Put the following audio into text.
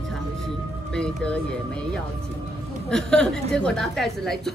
常心，没得也没要紧。结果拿袋子来装。